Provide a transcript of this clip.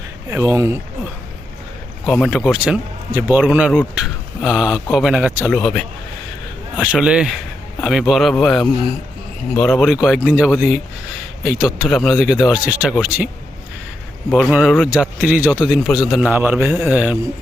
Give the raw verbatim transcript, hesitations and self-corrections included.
এবং কমেন্টও করছেন যে বরগুনা রুট কবে নাগাদ চালু হবে। আসলে আমি বরাবর বরাবরই কয়েকদিন যাবতই এই তথ্যটা আপনাদেরকে দেওয়ার চেষ্টা করছি। বরগুনা রুট যাত্রী যতদিন পর্যন্ত না বাড়বে।